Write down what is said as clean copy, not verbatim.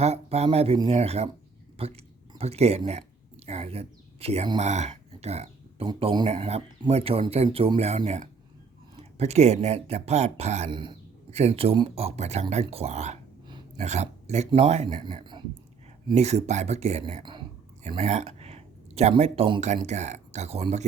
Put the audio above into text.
พระแม่พิมพ์เนี่ยนะครับ พระเกศเนี่ยจะเฉียงมาก็ตรงๆเนี่ยครับ เมื่อชนเส้นซุ้มแล้วเนี่ย พระเกศเนี่ยจะพาดผ่านเส้นซุ้มออกไปทางด้านขวา นะครับ เล็กน้อยเนี่ย นี่คือปลายพระเกศเนี่ย เห็นไหมฮะ จะไม่ตรงกันกับโคนพระเกศ